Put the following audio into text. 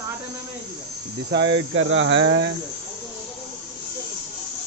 Decide कर रहा है।